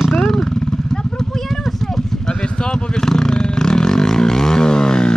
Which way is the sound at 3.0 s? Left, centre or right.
Centre.